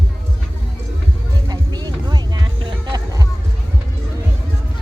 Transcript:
มีไข่ปิ้งด้วยไง